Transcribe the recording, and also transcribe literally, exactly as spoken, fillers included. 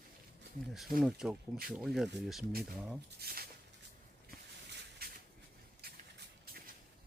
이제 순을 조금씩 올려드리겠습니다.